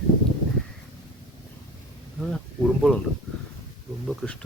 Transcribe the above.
ഉറുമ്പുകളുണ്ട്, ഉറുമ്പ്.